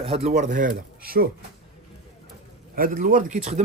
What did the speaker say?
هاد الورد هذا، شوف هذا الورد كيتخدم.